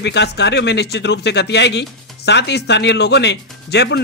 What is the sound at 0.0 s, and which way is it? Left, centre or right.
Speech, left.